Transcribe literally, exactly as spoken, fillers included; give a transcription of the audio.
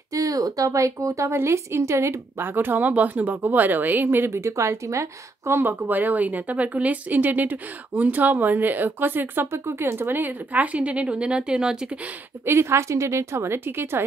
त्यो तपाईँको तपाईँ लेस इन्टरनेट भएको ठाउँमा बस्नुभएको भएर हो है, मेरो भिडियो क्वालिटीमा कम भएको भएर होइन। तपाईँहरूको लेस इन्टरनेट हुन्छ भनेर कसै सबैको के हुन्छ भने फास्ट इन्टरनेट हुँदैन त्यो नजिक। यदि फास्ट इन्टरनेट छ भने ठिकै छ।